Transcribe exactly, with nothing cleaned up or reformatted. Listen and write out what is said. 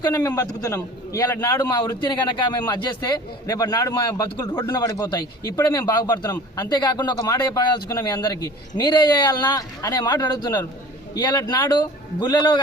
మేము బతుకుతున్నాం. ఇవాళ నాడు మా వృత్తిని కనుక మేము అడ్జేస్తే రేపటి నాడు మా బతుకులు రోడ్డున పడిపోతాయి. ఇప్పుడే మేము బాగుపడుతున్నాం. అంతేకాకుండా ఒక మాట చెప్పదలుచుకున్నాం మీ అందరికీ, మీరే చేయాలనా అనే మాట అడుగుతున్నారు. ఇవాళ నాడు గుళ్ళలో.